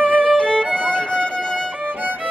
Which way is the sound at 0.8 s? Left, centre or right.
Left.